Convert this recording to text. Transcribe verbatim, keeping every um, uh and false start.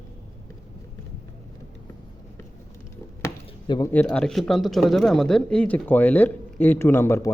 এবং এর আরেকটি প্রান্ত চলে যাবে আমাদের এই যে কয়েলের এ two number point.